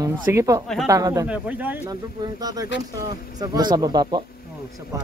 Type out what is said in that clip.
Sige po, punta ka doon. Nandun po yung tatay ko sa Doon sa baba po. Oh, sa bahay.